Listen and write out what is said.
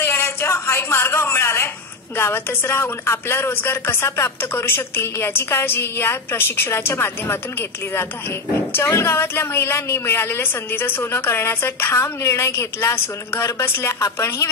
येण्याचा हा एक मार्ग मिळालाय. गावातच राहून आपला रोजगार कसा प्राप्त करू शकतील याची काळजी या प्रशिक्षणाच्या माध्यमातून घेतली जात आहे. चौल गावातल्या महिलांनी मिळालेल्या संधीचं सोनं करण्याचा ठाम निर्णय घेतला असून घरबसल्या आपणही.